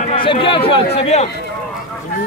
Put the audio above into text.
C'est bien, Claude, c'est bien.